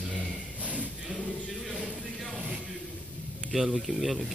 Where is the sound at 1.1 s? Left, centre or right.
Centre.